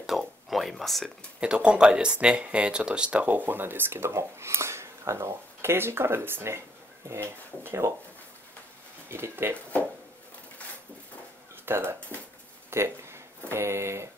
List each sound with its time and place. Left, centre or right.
0.1 s a sound: centre
0.5 s speech: centre
1.4 s speech: centre; by 7.9 s right
9.1 s speech: right
11.6 s speech: right
12.6 s a sound: right
13.5 s speech: right